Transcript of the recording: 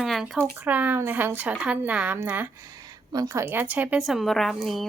งานคร่าวๆนะคะของชาวธาตุน้ำนะ มันขออนุญาตใช้เป็นสำรับนี้